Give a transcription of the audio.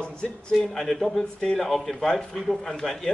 2017 eine Doppelstele auf dem Waldfriedhof an sein